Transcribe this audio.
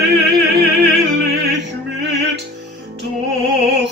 Ich mit, doch.